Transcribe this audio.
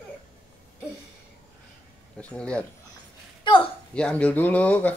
Terus ini lihat. Tuh. Ya ambil dulu.